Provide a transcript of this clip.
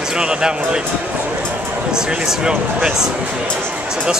It's not a Diamond League. It's really slow pace. So that's